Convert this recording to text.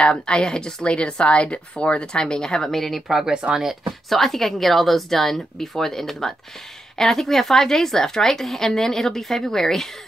I had just laid it aside for the time being. I haven't made any progress on it. So I think I can get all those done before the end of the month. And I think we have 5 days left, right? And then it'll be February.